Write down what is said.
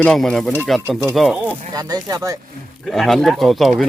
พี่น้องมานะบรรยากาศตอนเช้า จานได้เสียไป ๆอาหารกับข้าวเช้าพี่